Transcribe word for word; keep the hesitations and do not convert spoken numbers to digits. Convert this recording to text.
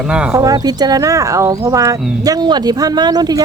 ณา เพราะว่าพิจารณาเอาเพราะว่า อืม ยังงวดที่ผ่านมานนทิยา